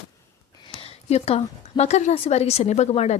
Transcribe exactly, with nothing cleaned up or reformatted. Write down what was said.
ఈ యొక్క మకర రాశి వారికి శని భగవానుడు.